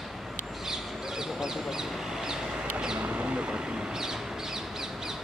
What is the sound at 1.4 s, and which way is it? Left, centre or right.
Duck, centre.